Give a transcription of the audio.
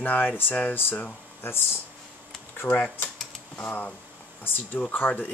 Denied, it says, so that's correct. Let's do a card that